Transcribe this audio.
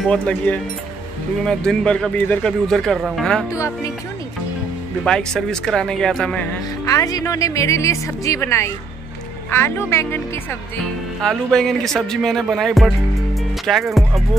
बहुत लगी है क्योंकि मैं दिन भर कभी इधर कभी उधर कर रहा हूँ, है ना। तो आपने क्यों नहीं किया? अभी बाइक सर्विस कराने गया था मैं। आज इन्होंने मेरे लिए सब्जी बनाई, आलू बैंगन की सब्जी। आलू बैंगन की सब्जी मैंने बनाई, बट क्या करूँ अब वो।